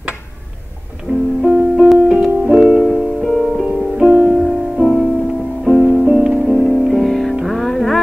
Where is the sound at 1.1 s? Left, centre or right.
Right.